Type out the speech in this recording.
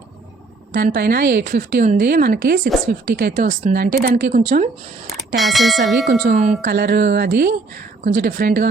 దానిపైన 850 ఉంది, మనకి 650కి అయితే వస్తుంది. అంటే దానికి కొంచెం ట్యాసిల్స్ అవి కొంచెం కలర్ అది కొంచెం డిఫరెంట్గా.